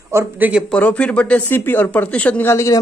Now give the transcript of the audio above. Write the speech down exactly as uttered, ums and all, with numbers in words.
और देखिए प्रॉफिट बटे सी पी और प्रतिशत निकालने के लिए।